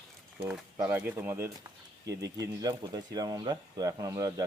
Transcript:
তো তার আগে তোমাদেরকে দেখিয়ে নিলাম কোথায় ছিলাম আমরা। তো এখন আমরা।